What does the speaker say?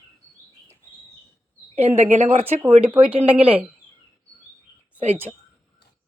എന്തെങ്കിലും കുറച്ച് കൂടിപ്പോയിട്ടുണ്ടെങ്കിലേ സഹിച്ചോ.